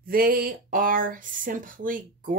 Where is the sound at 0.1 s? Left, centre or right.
Right.